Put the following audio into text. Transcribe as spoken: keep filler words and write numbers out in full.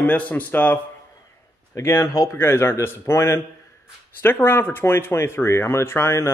Missed some stuff. Again, hope you guys aren't disappointed. Stick around for twenty twenty-three. I'm gonna try and, uh,